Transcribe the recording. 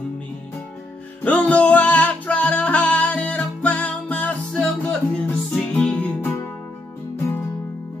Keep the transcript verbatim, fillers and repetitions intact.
Me. Although I try to hide it, I found myself looking to see you.